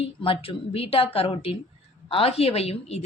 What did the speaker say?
மற்றும் beta carotene ஆகியவையும் இதில்.